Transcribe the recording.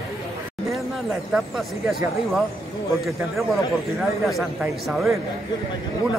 Mañana la etapa sigue hacia arriba porque tendremos la oportunidad de ir a Santa Isabel, una